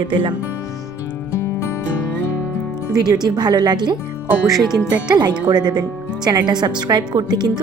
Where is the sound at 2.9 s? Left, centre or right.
Right.